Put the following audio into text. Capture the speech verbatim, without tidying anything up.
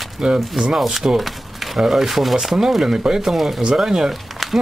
э, знал, что iPhone восстановлен, и поэтому заранее, ну,